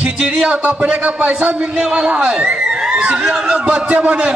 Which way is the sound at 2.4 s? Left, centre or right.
Right.